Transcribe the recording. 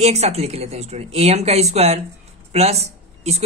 एक साथ लिख लेते हैं स्टूडेंट, AM का स्क्वायर प्लस इसको।